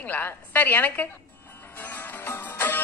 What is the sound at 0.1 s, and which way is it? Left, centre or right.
Speech, left.